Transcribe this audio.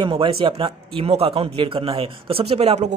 Mobile से अपना ईमो का अकाउंट डिलीट करना है। तो सबसे पहले आप लोगों को